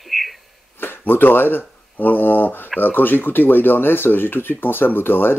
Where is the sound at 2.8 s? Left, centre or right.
Left.